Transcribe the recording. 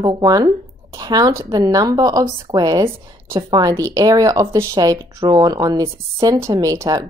Number 1, count the number of squares to find the area of the shape drawn on this centimetre.